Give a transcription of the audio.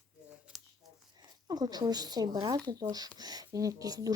Я хочу ось цей брати, тому що він якийсь дуже.